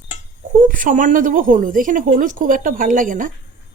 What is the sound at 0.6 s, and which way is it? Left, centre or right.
Speech, right.